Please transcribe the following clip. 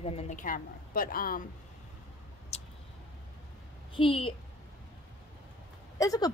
Them in the camera. But he is a good